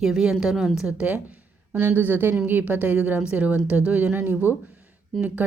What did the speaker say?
Heavy ಅಂತಲೂ ಅನಿಸುತ್ತೆ. ಒಂದೊಂದು ಜೊತೆ ನಿಮಗೆ 25 ಗ್ರಾಮ್ಸ್ ಇರುವಂಥದ್ದು. ಇದನ್ನು ನೀವು.